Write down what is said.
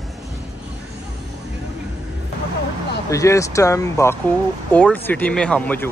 ये इस time Baku old city में हम मौजूद।